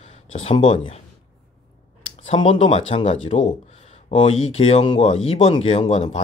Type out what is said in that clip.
자, 3번이야. 3번도 마찬가지로 이 개형과 2번 개형과는